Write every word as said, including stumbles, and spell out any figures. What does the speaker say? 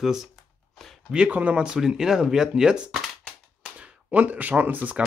Wir kommen nochmal zu den inneren Werten jetzt und schauen uns das Ganze